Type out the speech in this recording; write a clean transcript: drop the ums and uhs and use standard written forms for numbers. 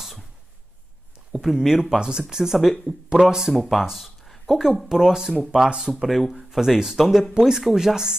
O primeiro passo. Você precisa saber o próximo passo. Qual que é o próximo passo para eu fazer isso? Então, depois que eu já